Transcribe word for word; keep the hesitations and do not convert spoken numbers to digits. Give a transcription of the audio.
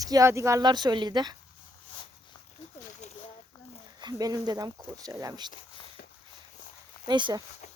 Eski yadigarlar söyledi. Benim dedem söylemişti. Neyse.